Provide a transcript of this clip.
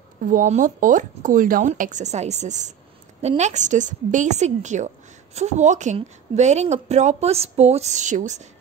Warm up or cool down exercises. The next is basic gear. For walking, wearing a proper sports shoes.